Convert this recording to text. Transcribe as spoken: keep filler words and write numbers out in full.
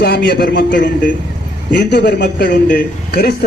இஸ்லாமிய பெருமக்கள் உண்டு, இந்து பெருமக்கள் உண்டு, கிறிஸ்தவ.